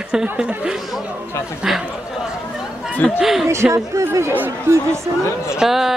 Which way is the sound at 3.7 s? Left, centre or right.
Right.